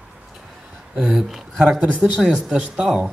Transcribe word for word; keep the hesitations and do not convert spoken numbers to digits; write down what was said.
Charakterystyczne jest też to,